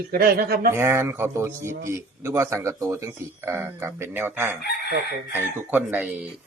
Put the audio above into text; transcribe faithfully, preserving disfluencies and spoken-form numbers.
ก็ได้นะครับเนาะ แม่นเขาโตขีดพี่หรือว่าสังกะโตจังซี่เอ่อก็เป็นแนวทาง ครับผม ให้ทุกคนใน